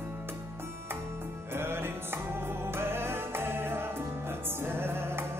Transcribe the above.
Hör ihm zu, wenn er erzählt.